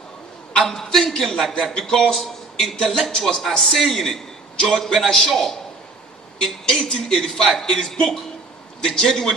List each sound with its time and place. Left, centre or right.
0.6 s a man's voice: centre
2.7 s speech: centre
6.4 s speech: centre